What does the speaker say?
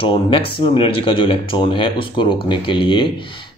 Maximum energy का जो electron है उसको रोकने के लिए।